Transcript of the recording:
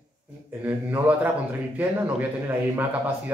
No lo atrapo entre mis piernas, no voy a tener la misma capacidad.